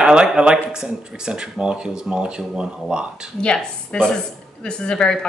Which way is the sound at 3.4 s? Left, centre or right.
Centre.